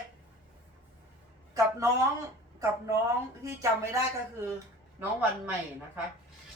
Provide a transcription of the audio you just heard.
กับน้องที่จำไม่ได้ก็คือน้องวันใหม่นะคะ